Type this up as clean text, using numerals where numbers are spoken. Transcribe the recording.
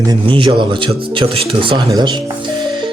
Ninjalarla çatıştığı sahneler.